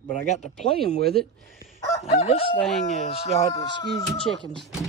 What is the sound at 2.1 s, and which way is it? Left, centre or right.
Speech, left.